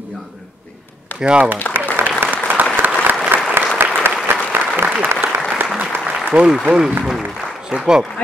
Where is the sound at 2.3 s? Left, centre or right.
Right.